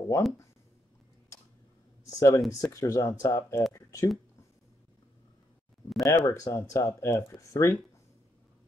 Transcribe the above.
1. 76ers on top after 2. Mavericks on top after 3.